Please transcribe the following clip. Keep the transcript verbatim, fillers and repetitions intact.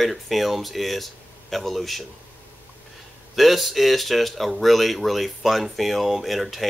Films is Evolution. This is just a really, really fun film, entertaining.